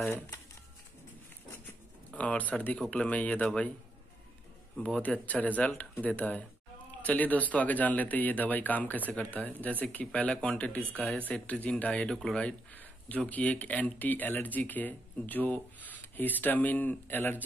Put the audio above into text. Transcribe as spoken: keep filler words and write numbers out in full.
है और सर्दी खोखले में ये दवाई बहुत ही अच्छा रिजल्ट देता है। चलिए दोस्तों आगे जान लेते हैं ये दवाई काम कैसे करता है। जैसे कि पहला कंटेंट इसका है सेट्रिजिन डाइहाइड्रोक्लोराइड, जो कि एक एंटी एलर्जिक है, जो हिस्टामिन एलर्जी।